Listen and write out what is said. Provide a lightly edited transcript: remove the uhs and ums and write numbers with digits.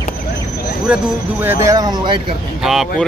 पूरे देरा में हम लोग ऐड करते हैं। हाँ, पूरे।